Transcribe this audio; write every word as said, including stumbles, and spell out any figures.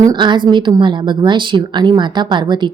म्हणून आज मी तुम्हाला भगवान शिव आणि माता पार्वती.